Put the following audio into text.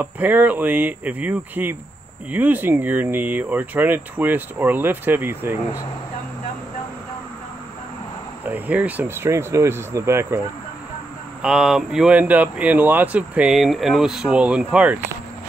Apparently, if you keep using your knee or trying to twist or lift heavy things, I hear some strange noises in the background. You end up in lots of pain and with swollen parts.